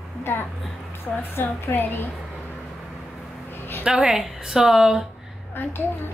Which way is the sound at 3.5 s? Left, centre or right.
Left.